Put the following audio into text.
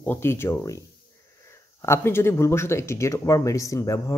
অতি জরুরি। আপনি যদি ভুলবশত একটি date over medicine ব্যবহার